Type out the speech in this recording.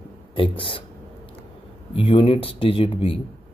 X. Units digit B.